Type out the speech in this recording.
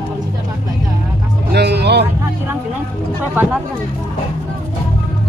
Nwng o.